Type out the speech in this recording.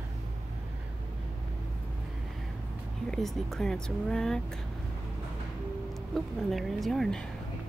Here is the clearance rack. Oh, and there is yarn.